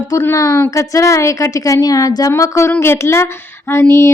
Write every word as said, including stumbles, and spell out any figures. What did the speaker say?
पूर्ण कचरा एका ठिकाणी हा जमा करून घेतला आणि.